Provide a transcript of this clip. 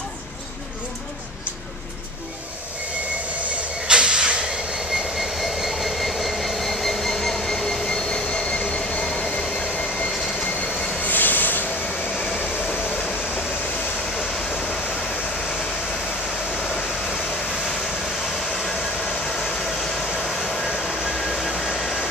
(no speech)